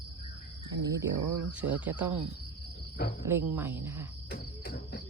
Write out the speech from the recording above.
อันนี้เดี๋ยวลุงเสือจะต้อง เล็งใหม่นะคะ